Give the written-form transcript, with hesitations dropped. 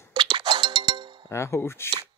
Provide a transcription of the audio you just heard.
Ouch.